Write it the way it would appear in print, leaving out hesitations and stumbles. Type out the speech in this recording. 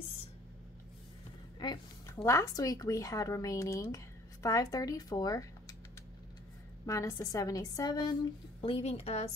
All right, last week we had remaining 534 minus the 77, leaving us